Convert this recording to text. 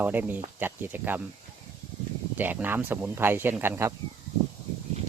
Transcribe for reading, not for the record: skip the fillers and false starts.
เราได้มีจัดกิจกรรม แจกน้ำสมุนไพรเช่นกันครับ